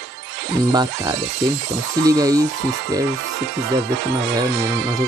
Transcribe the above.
em batalha, ok? Então se liga aí, se inscreve se quiser ver como ela é. Nós.